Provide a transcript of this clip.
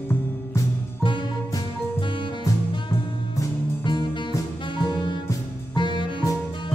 (no speech)